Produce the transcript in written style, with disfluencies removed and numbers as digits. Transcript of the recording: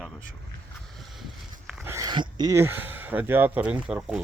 І радіатор інтеркулер.